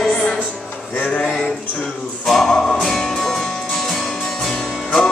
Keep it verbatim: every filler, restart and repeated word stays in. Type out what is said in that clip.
It ain't too far.